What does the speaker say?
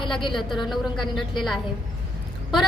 पाहायला गेलं तर नवरंगाने नटलेलं आहे. परत.